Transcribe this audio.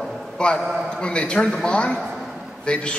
But when they turned them on, they destroyed.